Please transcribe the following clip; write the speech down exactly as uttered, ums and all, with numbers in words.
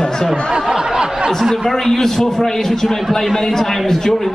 So this is a very useful phrase which you may play many times during.